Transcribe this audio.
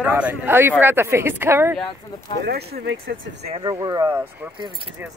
Oh, you forgot the face cover? Yeah, it's in the It actually makes sense if Xander were a scorpion because he has.